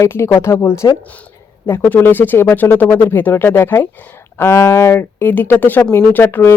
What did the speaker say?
কথা বলছে। দেখো চলে এসেছে, এবার চলো তোমাদের ভেতরেটা দেখাই। আর এই দিকটাতে সব মেনু চার্ট রয়েছে।